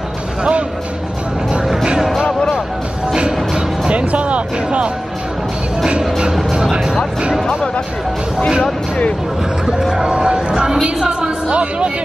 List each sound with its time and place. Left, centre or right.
0.4 s music: right
3.2 s music: right
4.1 s music: right
6.5 s music: right
7.4 s speech: left
10.1 s music: right
10.8 s a woman's voice: centre
11.1 s a sound: right